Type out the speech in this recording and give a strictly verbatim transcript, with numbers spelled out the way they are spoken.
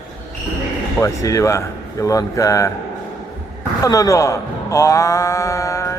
Васильєва, Ілонка. Ну-ну. Ой.